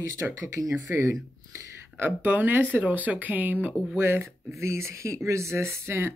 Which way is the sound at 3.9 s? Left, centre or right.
Right.